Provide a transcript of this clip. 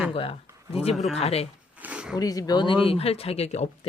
거야. 네 집으로 가래. 우리 집 며느리 할 자격이 없대.